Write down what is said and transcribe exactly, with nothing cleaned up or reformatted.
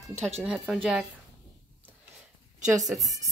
I'm touching the headphone jack. Just it's